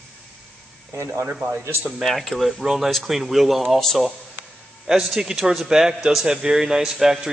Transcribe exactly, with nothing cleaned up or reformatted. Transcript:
And underbody, just immaculate, real nice clean wheel well also. As you take you towards the back, does have very nice factory